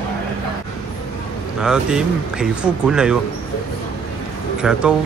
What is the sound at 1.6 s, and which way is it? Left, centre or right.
Speech, centre.